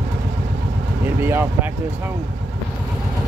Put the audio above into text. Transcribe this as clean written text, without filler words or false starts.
It'll be off back to its home.